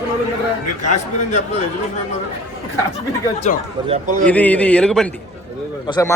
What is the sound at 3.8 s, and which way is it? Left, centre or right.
Speech, centre.